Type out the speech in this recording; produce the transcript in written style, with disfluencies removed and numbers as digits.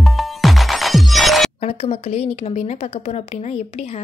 வணக்கம் மக்களே, இன்றைக்கி நம்ம என்ன பார்க்க போகிறோம் அப்படின்னா எப்படி.